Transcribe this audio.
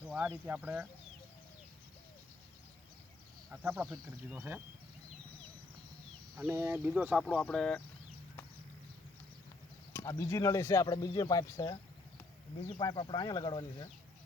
તો આ રીતે આપણે આ છાપડો ફિટ કરી દીધો છે અને બીજો છાપડો આપણે આ બીજી નળી છે, આપણે બીજી પાઇપ છે, બીજી પાઇપ આપણે અહીંયા લગાડવાની છે.